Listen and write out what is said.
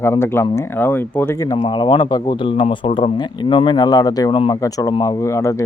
கறந்துக்கலாமுங்க. அதாவது இப்போதைக்கு நம்ம அளவான பக்குவத்தில் நம்ம சொல்கிறோமுங்க. இன்னுமே நல்லா அடை தீவனம், மக்காச்சோள மாவு, அடை.